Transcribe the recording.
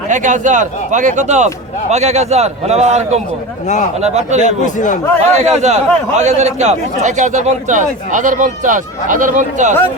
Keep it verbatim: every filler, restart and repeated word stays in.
এক হাজার পাকে কত? পাকে এক হাজার মানে আবার আর কমবো না, মানে বাট্টা এক হাজার, এক হাজার এক এক হাজার পঞ্চাশ, হাজার পঞ্চাশ, হাজার পঞ্চাশ।